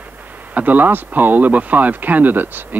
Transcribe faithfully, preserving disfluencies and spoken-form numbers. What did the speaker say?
At the last poll, there were five candidates,